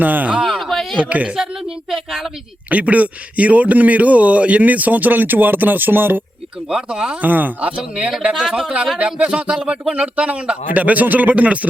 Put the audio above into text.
నీళ్ళు పోయి రెండు సార్లు నింపే కాలం ఇది. ఇప్పుడు ఈ రోడ్డుని మీరు ఎన్ని సంవత్సరాల నుంచి వాడుతున్నారు సుమారు? ఇక్కడ వాడతామా? అసలు నేను 70 సంవత్సరాలు, 70 సంవత్సరాలు పట్టుకొని నడుస్తానే ఉండా. 70 సంవత్సరాలు బట్టి నడుస్తున్నారు.